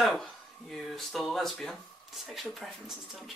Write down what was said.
So, you still a lesbian? Sexual preferences don't